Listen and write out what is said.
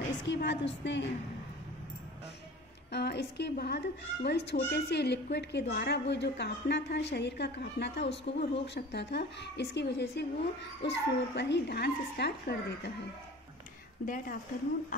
इसके बाद वह इस छोटे से लिक्विड के द्वारा वो जो कांपना था, शरीर का कांपना था, उसको वो रोक सकता था। इसकी वजह से वो उस फ्लोर पर ही डांस स्टार्ट कर देता है। That afternoon.